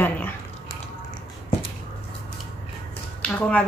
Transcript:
Aku nggak.